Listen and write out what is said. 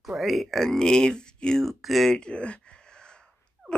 Great, and if you could.